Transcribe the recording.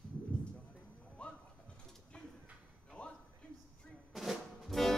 1, 2, 1, 2, 3.